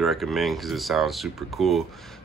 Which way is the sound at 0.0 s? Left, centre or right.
Centre.